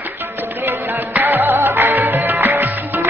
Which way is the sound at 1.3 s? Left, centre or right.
Right.